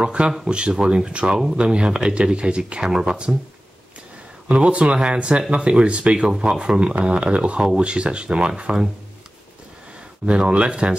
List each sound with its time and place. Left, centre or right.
0.0 s speech: centre
2.9 s speech: centre
4.5 s speech: right
10.2 s speech: right